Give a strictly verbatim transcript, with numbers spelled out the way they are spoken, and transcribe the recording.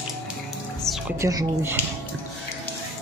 Сука, тяжелый.